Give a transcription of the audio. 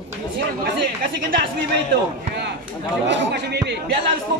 Kasih kendak si Bibi itu. Kasih Bibi. Biarlah.